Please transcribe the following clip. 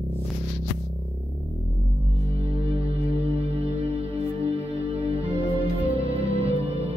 (no speech)